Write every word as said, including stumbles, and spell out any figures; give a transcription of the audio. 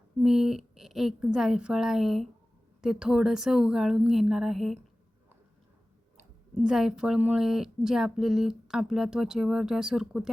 मी एक जायफळ आहे ते थोडंसं उगाळून घेणार आहे. जायफळमुळे जे आपलेली आपल्या त्वचेवर ज्या सुरकुत्या.